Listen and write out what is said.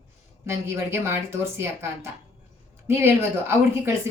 ನನಗೆ ಈ ಅಡುಗೆ ಮಾಡಿ ತೋರಿಸಿ ಅಕ್ಕ ಅಂತ. ನೀವು ಹೇಳ್ಬೋದು, ಆ ಹುಡುಗಿ ಕಳಿಸಿ.